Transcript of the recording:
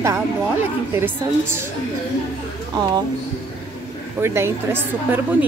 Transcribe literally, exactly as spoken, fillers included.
Olha que interessante. Ó, por dentro é super bonito.